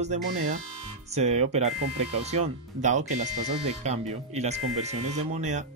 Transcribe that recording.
De moneda, se debe operar con precaución, dado que las tasas de cambio y las conversiones de moneda.